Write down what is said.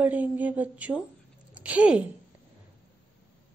पढ़ेंगे बच्चों खेल।